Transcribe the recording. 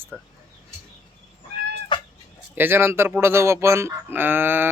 याच्यानंतर पुढं जाऊ आपण.